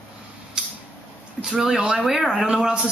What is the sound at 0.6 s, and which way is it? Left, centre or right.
Creak, right.